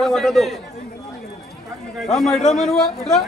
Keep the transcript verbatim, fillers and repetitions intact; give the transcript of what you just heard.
రా, ఇట్రా నువ్వు ఇట్రా.